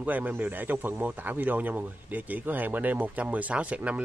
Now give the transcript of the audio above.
Của em đều để trong phần mô tả video nha mọi người. Địa chỉ cửa hàng bên em 116/55.